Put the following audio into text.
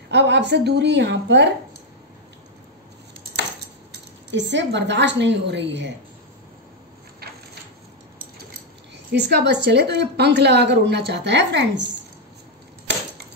अब आपसे दूरी यहाँ पर इससे बर्दाश्त नहीं हो रही है। इसका बस चले तो ये पंख लगाकर उड़ना चाहता है फ्रेंड्स।